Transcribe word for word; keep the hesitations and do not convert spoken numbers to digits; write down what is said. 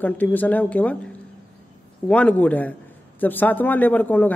Contribution है वो केवल वन गुड है। जब सातवां लेबर को हम लोग।